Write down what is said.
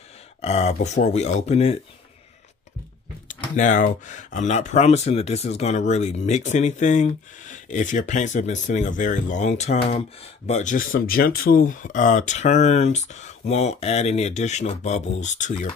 before we open it. Now, I'm not promising that this is going to really mix anything if your paints have been sitting a very long time, but just some gentle turns won't add any additional bubbles to your